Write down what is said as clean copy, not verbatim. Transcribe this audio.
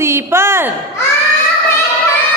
पर।